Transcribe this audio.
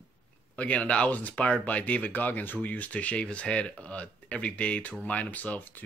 Again, I was inspired by David Goggins, who used to shave his head every day to remind himself.